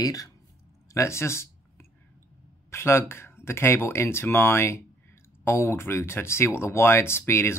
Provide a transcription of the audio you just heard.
Let's just plug the cable into my old router to see what the wired speed is.